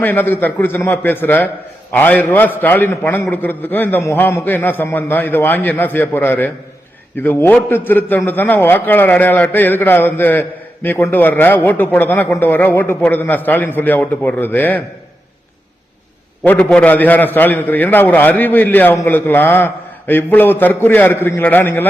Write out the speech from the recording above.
என்னத்துக்கு தற்குறித்தனமா பேசுற? 1000 ரூபாய் ஸ்டாலின் பணம் கொடுக்கறதுக்கும் இந்த முகாமுக்கும் என்ன சம்பந்தம்? இதை வாங்கி என்ன செய்ய போறாரு? இது ஓட்டு திருத்தம்னு தானே வாக்காளர் அடையாள அட்டை எதுக்குடா வந்து நீ கொண்டு வர்ற? ஓட்டு போட தானே கொண்டு வர்ற. ஓட்டு போடுறது நான் ஸ்டாலின் சொல்லியா ஓட்டு போடுறது? ஓட்டு போடுற அதிகாரம் ஸ்டாலின் இருக்கிற. என்னடா ஒரு அறிவு இல்லையா உங்களுக்கெல்லாம்? இவ்வளவு தற்குறியா இருக்கிறீங்களடா நீங்க.